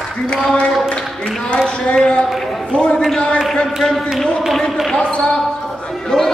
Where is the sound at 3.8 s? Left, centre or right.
Centre.